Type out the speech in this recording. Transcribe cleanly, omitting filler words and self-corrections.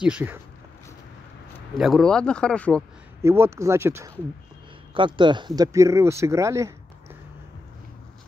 Их. Я говорю: ладно, хорошо. И вот, значит, как-то до перерыва сыграли.